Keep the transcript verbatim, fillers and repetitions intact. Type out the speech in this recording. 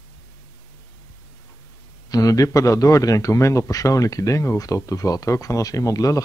En hoe dieper dat doordringt, hoe minder persoonlijk je dingen hoeft op te vatten. Ook van als iemand lullig.